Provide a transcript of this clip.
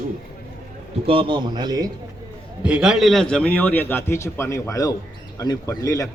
तुकाबाबा म्हणाले, भेगाळलेल्या जमिनीवर या गाथेची पाने वाळव आणि पडलेल्या.